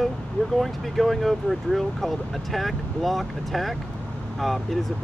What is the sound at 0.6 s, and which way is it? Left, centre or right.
Speech, centre.